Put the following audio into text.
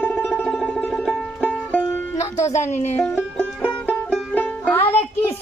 না তো জানি না। আরে কি।